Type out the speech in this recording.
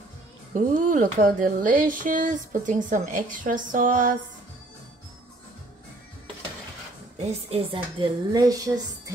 Ooh, look how delicious. Putting some extra sauce. This is a delicious